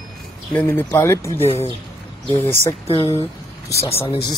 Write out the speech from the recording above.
Mais ne me parlez plus des insectes, tout ça, ça n'existe.